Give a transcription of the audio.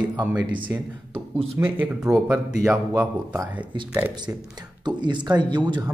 Medicine, तो उसमें एक ड्रॉपर दिया हुआ होता है इस टाइप से। तो इसका यूज हम।